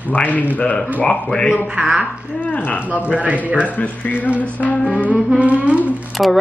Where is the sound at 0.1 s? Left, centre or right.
Left.